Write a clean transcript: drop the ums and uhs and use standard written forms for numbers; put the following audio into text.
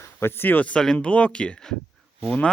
Оці от салінблоки у нас.